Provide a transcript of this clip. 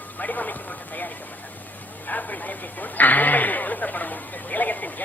வடிவமைக்கப்பட்டு தயாரிக்கப்பட்டது. ஆப்பிள் செயற்கைக்கோள் செலுத்தப்படும் நிலையத்தின்.